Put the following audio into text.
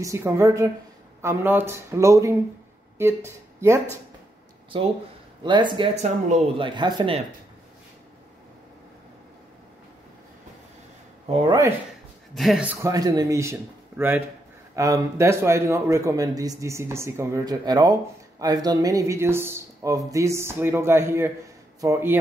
DC converter. I'm not loading it yet, so let's get some load, like half an amp. All right, that's quite an emission, right? That's why I do not recommend this DC-DC converter at all. I've done many videos of this little guy here for